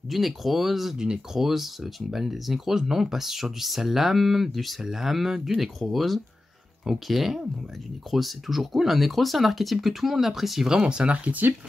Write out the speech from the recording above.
Du Nécrose, ça doit être une balle des Nécroses. Non, on passe sur du Salam, du Salam, du Nécrose. Ok, bon bah du Nécrose c'est toujours cool. Un Nécrose c'est un archétype que tout le monde apprécie, vraiment, c'est un archétype.